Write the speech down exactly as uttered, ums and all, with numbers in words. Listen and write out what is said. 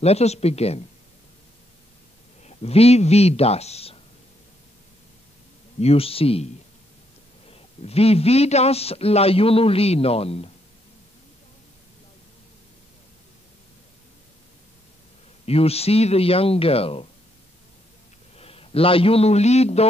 Let us begin. Vi vidas. You see. Vi vidas la junulinon. You see the young girl. La junulino.